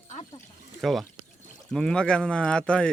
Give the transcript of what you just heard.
आता. कवा मग? मग आता.